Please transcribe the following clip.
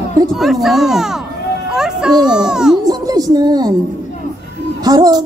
그렇기 때문에 예, 윤석열 씨는 바로.